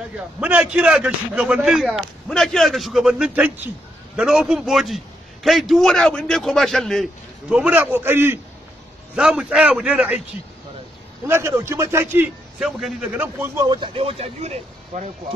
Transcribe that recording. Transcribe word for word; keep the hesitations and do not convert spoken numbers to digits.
Muna kira ga shugabannin muna kira ga shugabannin tanki da na open body, kai duk wani abu inda commercial ne, to muna ƙoƙari za mu tsaya mu daina aiki. In aka ɗauki mataki, sai mu gani daga nan ko zuwa wata ɗaya, wata biyu ne.